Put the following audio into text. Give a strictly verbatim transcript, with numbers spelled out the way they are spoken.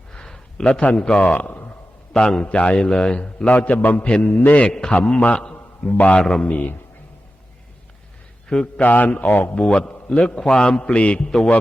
แล้วท่านก็ ตั้งใจเลยเราจะบำเพ็ญเนกขัมมะบารมี คือการออกบวชหรือความปลีกตัว